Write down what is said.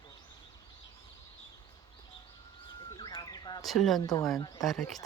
7년 동안 나를 기다.